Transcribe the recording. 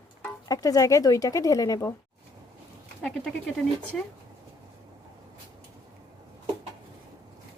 একটা জায়গায় দইটাকে ঢেলে নেব। প্যাকেটটাকে কেটে নিচ্ছি।